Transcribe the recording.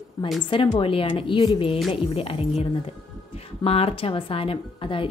മത്സരം പോലെയാണ് ഈ ഒരു വേല ഇവിടെ അരങ്ങേറുന്നത്. മാർച്ച് അവസാനം, അതായത്.